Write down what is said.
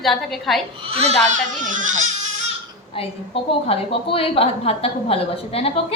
যা থাকে খাই, কিন্তু ডালটা দিয়ে মেখে খাই। আর এই যে পকোও খাবে, পকো এই ভাতটা খুব ভালোবাসে, তাই না পকে?